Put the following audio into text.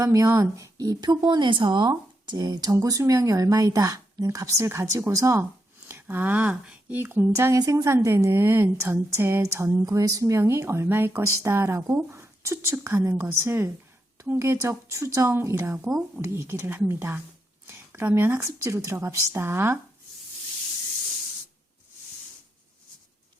그러면 이 표본에서 이제 전구 수명이 얼마이다는 값을 가지고서 아, 이 공장에 생산되는 전체 전구의 수명이 얼마일 것이다 라고 추측하는 것을 통계적 추정이라고 우리 얘기를 합니다. 그러면 학습지로 들어갑시다.